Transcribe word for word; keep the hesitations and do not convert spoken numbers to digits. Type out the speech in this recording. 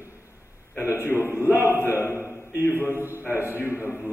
and that you have loved them even as you have